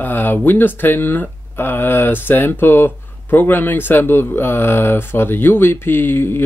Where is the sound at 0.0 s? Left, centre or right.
Left.